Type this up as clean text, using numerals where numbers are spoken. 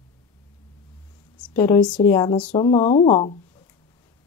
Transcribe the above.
Esperou esfriar na sua mão, ó.